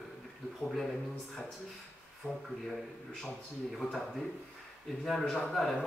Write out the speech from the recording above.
De problèmes administratifs font que le chantier est retardé. Eh bien, le jardin à la